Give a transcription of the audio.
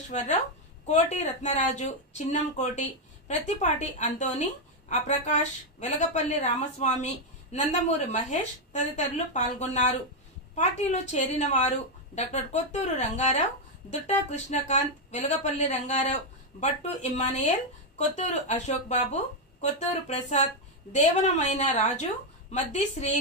నాగేశ్వరరావు, కోటి రత్నరాజు, చిన్నం కోటి, ప్రత్తిపాటి అంతోని, ప్రకాష్, వెలగపల్లి రామస్వామి, నందమూరి మహేష్ తదితరులు పాల్గొన్నారు. పార్టీలో చేరిన వారు డాక్టర్ కొత్తూరు రంగారావు, దుట్టా కృష్ణకాంత్, వెలగపల్లి రంగారావు, బట్టు ఇమ్మానుయేల్, కొత్తూరు అశోక్ బాబు, కొత్తూరు ప్రసాద్, దేవనమైన రాజు, మద్ది.